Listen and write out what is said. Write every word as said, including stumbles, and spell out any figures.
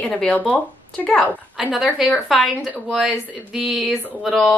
and available to go. Another favorite find was these little